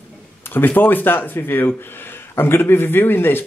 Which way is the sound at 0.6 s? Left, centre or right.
Left.